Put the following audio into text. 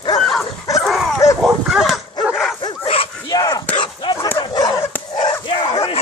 Ja! Dobrze, Bartek! Ja!